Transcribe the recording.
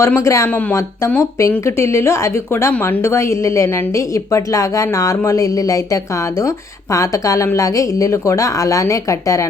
కూర్మ గ్రామం మొత్తము పెంకుటిల్లులు, అవి కూడా మండువా ఇల్లులేనండి. ఇప్పట్లాగా నార్మల్ ఇల్లులు అయితే కాదు, పాతకాలంలాగే ఇల్లులు కూడా అలానే కట్టారు.